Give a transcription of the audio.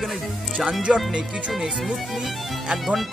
এখানে যানজট নেই, কিছু নেই, স্মুথলি 1 ঘন্টা।